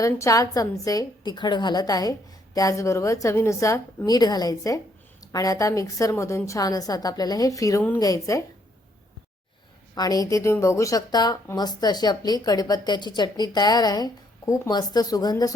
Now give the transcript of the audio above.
4 चमचे तिखट घालत आहे, त्याचबरोबर चवीनुसार मीठ घालायचे आणि आता मिक्सरमधून छान असं आता आपल्याला हे फिरवून घ्यायचं आहे. आणि इथे तुम्ही बघू शकता, मस्त अशी आपली कढीपत्त्याची चटणी तयार आहे. खूप मस्त सुगंध.